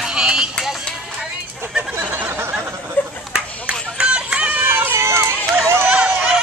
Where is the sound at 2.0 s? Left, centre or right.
Right.